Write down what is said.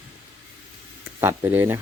ตัดไปเลยนะ